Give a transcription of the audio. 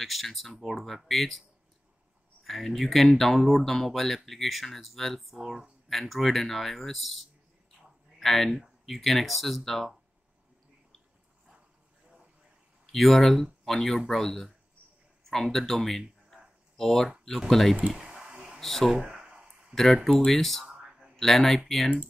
Extension Board webpage, and you can download the mobile application as well for Android and iOS, and you can access the URL on your browser from the domain or local IP. So there are two ways, LAN IP and